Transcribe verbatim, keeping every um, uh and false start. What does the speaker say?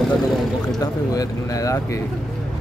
Contando con, con Getafe, voy a tener una edad que,